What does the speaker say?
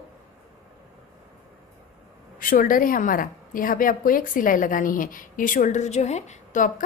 Shoulder है हमारा, यहाँ पे आपको एक सिलाई लगानी है। ये शोल्डर जो है तो आपका।